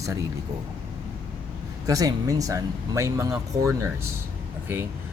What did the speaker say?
Sarili ko. Kasi minsan, may mga corners, okay?